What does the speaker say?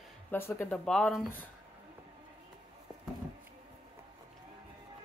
Let's look at the bottoms.